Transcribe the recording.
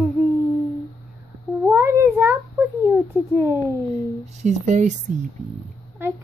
What is up with you today? She's very sleepy. I